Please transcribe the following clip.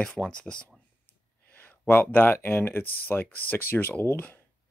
Wife wants this one. Well, that and it's like 6 years old.